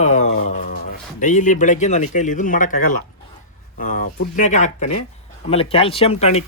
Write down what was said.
Daily ಬೆಳಗ್ಗೆ ನಾನು ಈ ಕೈಲಿ ಇದನ್ನು ಮಾಡೋಕ್ಕಾಗಲ್ಲ, ಫುಡ್ನಾಗೆ ಹಾಕ್ತಾನೆ. ಆಮೇಲೆ ಕ್ಯಾಲ್ಶಿಯಂ ಟಾನಿಕ್.